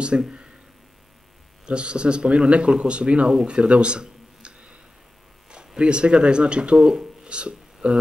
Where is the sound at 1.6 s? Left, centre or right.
Right.